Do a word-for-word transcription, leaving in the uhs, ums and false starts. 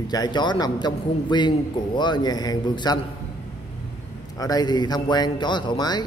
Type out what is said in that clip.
Trại chó nằm trong khuôn viên của nhà hàng Vườn Xanh. Ở đây thì tham quan chó thoải mái.